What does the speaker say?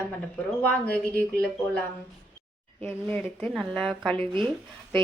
பண்ண போகிறோம். வாங்க வீடியோக்குள்ளே போகலாம். எள் எடுத்து நல்லா கழுவி.